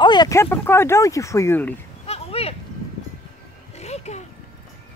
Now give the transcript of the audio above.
Oh ja, ik heb een cadeautje voor jullie. Ah, alweer. Rika.